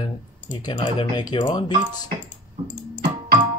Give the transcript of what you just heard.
And you can either make your own beats.